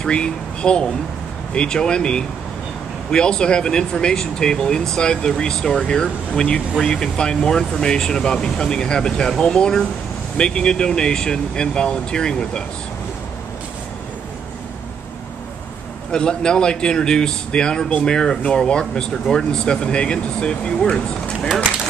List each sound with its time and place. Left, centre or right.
0.0 s speech: centre
16.1 s speech: centre